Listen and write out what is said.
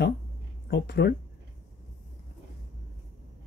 로프를.